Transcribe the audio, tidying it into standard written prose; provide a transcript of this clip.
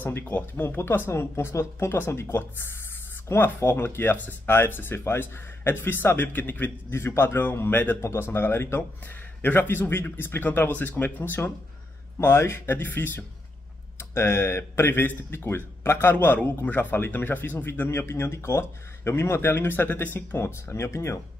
De corte. Bom, pontuação de corte com a fórmula que a FCC faz, é difícil saber, porque tem que ver desvio padrão, média de pontuação da galera. Então, eu já fiz um vídeo explicando para vocês como é que funciona, mas é difícil prever esse tipo de coisa. Para Caruaru, como eu já falei, também já fiz um vídeo da minha opinião de corte. Eu me mantenho ali nos 75 pontos, a minha opinião.